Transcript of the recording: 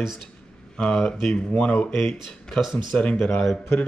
The 108 custom setting that I put it